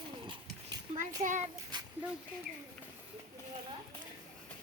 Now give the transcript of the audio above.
বাসার।